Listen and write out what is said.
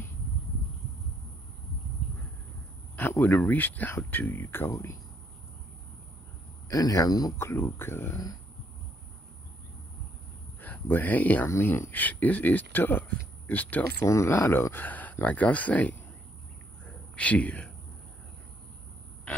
I would have reached out to you, Cody. I didn't have no clue, cuz. But hey, I mean, it's tough. It's tough on a lot of, like I say, shit.